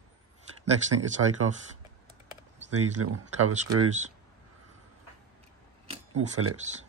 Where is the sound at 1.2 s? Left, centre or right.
Right.